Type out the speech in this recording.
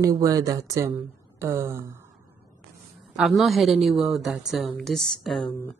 Anywhere that I've not heard anywhere that this.